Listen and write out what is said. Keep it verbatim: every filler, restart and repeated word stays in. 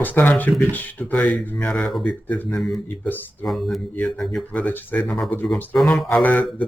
Postaram się być tutaj w miarę obiektywnym i bezstronnym i jednak nie opowiadać się za jedną albo drugą stroną, ale